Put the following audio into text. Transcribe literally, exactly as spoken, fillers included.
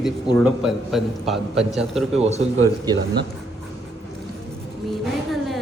ते पूर्ण पं पं पंच्याहत्तर रुपये वसूल कर केला ना. मी नाही खाल्लंय.